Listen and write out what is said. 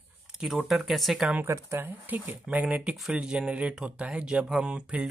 कि रोटर कैसे काम करता है, ठीक है। Magnetic field generate होता है जब हम फील्ड।